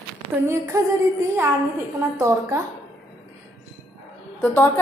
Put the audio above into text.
ᱛᱚ ᱱᱤᱭᱟᱹ ᱠᱷᱟᱹᱡᱟᱹᱲᱤ ᱛᱤᱧ ᱟᱨ ᱱᱤᱭᱟᱹ ᱦᱩᱭᱩᱜ ᱠᱟᱱᱟ ᱛᱚᱲᱠᱟ᱾ ᱛᱚ ᱛᱚᱲᱠᱟ।